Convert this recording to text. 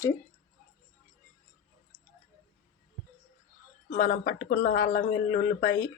మనం పట్టుకున్న అల్లం వెల్లుల్లిపాయ.